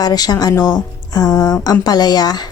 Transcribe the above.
Para siyang ampalaya.